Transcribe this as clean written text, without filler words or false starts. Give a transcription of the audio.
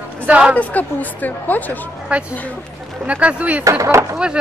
Салат из капусты. Хочешь? Хочу. На козу, если похоже.